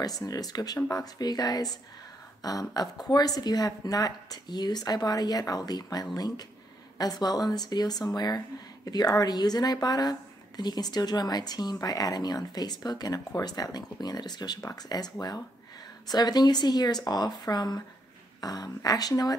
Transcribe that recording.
In the description box for you guys. Of course, if you have not used Ibotta yet, I'll leave my link as well in this video somewhere. If you're already using Ibotta, then you can still join my team by adding me on Facebook, and of course that link will be in the description box as well. So everything you see here is all from, actually, you know what?